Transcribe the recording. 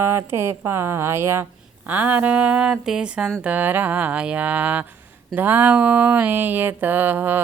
ते पाया आरती संतराया धावून येत.